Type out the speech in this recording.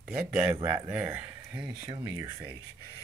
That dog right there. Hey, show me your face.